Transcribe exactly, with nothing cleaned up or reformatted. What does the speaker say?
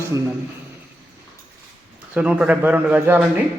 వస్తుందండి. సో నూట డెబ్బై రెండు గజాలండి.